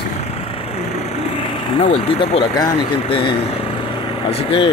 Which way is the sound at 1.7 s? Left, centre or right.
Left.